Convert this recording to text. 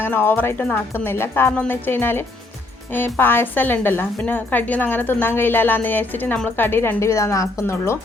അങ്ങനെ ഓവറായിട്ടൊന്നും ആക്കുന്നില്ല. കാരണം എന്ന് വെച്ച് കഴിഞ്ഞാൽ പായസമെല്ലാം ഉണ്ടല്ലോ, പിന്നെ കടിയൊന്നും അങ്ങനെ തിന്നാൻ കഴിയില്ലല്ലോ എന്ന് വിചാരിച്ചിട്ട് നമ്മൾ കടി രണ്ട് വിധമാണ് ആക്കുന്നുള്ളൂ.